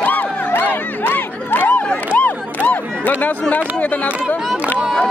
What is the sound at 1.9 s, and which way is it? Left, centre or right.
Crowd, left.